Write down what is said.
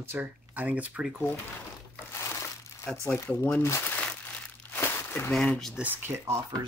I think it's pretty cool. That's like the one advantage this kit offers.